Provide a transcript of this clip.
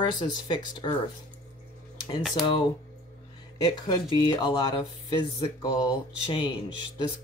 Taurus is fixed earth. And so it could be a lot of physical change. This